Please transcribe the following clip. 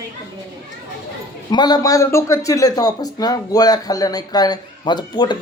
मला माझं डोकं चिडलंय तेव्हापासून, गोळ्या खाल्ल्या नाही, काय नाही, माझं पोट.